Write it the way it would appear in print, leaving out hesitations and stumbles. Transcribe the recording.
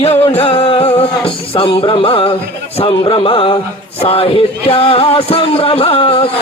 ಸಂಭ್ರಮ ಸಂಭ್ರಮ ಸಾಹಿತ್ಯ ಸಂಭ್ರಮ.